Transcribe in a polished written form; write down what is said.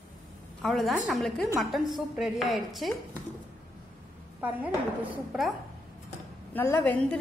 அவ்வளோதான், நம்மளுக்கு mutton soup ready ஆயிடுச்சு. பாருங்கள், நம்மளுக்கு சூப்பராக நல்லா வெந்து.